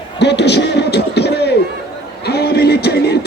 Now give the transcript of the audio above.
গত 16 বছর ধরে আওয়ামী লীগ।